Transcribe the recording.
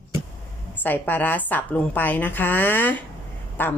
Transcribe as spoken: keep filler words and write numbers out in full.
ใส่ปลาร้าสับลงไปนะคะ ตำ